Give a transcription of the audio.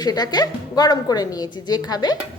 সেটাকে গরম করে নিয়েছি, যে খাবে।